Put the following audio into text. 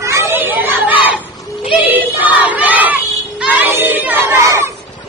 Ali is the best. He is the best. Ali is the best.